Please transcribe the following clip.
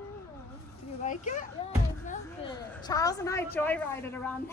Do you like it? Yeah, I love it. Charles and I joyrided around.